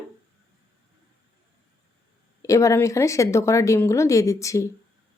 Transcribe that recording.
এবার আমি এখানে সেদ্ধ করা ডিমগুলো দিয়ে দিচ্ছি।